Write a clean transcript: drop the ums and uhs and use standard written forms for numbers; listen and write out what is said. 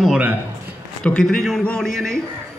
हो रहा है। तो कितनी जून को होनी है? नहीं।